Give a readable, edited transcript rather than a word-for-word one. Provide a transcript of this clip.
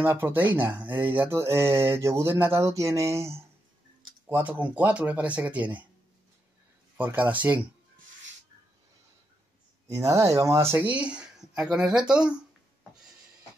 Más proteína. El yogur desnatado tiene 4,4, me parece que tiene, por cada 100. Y nada, y vamos a seguir con el reto.